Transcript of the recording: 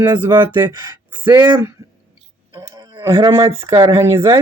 Назвати. Це громадська організація.